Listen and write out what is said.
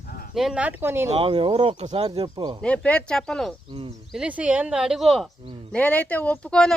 నేను నాటుకో నేను. ఆమె ఎవరో ఒక్కసారి చెప్పు. నేను పేరు చెప్పను. పిలిచి ఏందో అడుగు. నేనైతే ఒప్పుకోను.